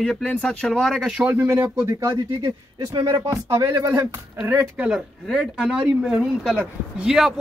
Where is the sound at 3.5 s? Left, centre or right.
Right.